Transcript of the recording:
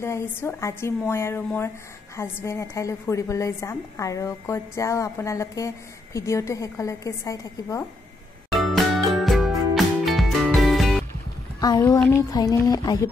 আহিছোঁ। আজি মই আৰু মোৰ হাজবেণ্ড এঠাইলৈ ফুৰিবলৈ যাম আৰু ক'ত যাওঁ আপোনালোকে ভিডিঅ'টো শেষলৈকে চাই থাকিব। আৰু আমি ফাইনেলি আহি।